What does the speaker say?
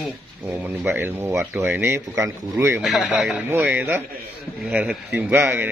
Oh, menimba ilmu. Waduh, ini bukan guru yang menimba ilmu ya itu. Timba.